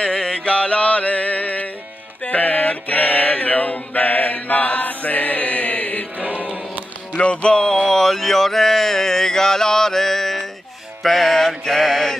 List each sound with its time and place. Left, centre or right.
0.0 s music: centre
0.4 s music: left
2.2 s mantra: left
4.8 s chant: left
7.2 s music: left
7.9 s a sound: centre
11.0 s mantra: centre